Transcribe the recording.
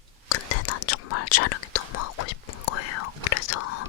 근데 난 정말 촬영이 너무 하고 싶은 거예요. 그래서.